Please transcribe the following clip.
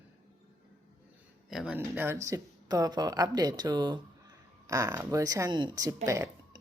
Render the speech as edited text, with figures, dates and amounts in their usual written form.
เดี๋ยวมันเดี๋ยว10พออัปเดต to เวอร์ชัน18